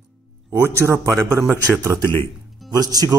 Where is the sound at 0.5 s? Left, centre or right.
Centre.